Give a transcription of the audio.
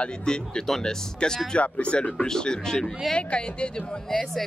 Qualité de ton ex. Qu'est-ce que tu appréciais le plus chez lui? La meilleure qualité de mon ex, c'est